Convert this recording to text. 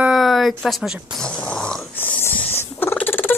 Fast motion.